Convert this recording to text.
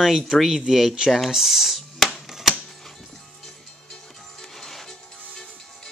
3 VHS.